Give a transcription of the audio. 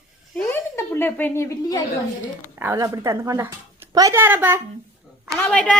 ஏன் இந்த புள்ள இப்ப என்னைய வில்லியாக்கி வந்து? அவளை அப்படி தந்து கொண்டா. போயிட்டு வரப்பா. அம்மா போயிட்டு.